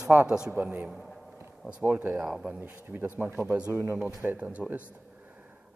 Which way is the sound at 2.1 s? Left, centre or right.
Centre.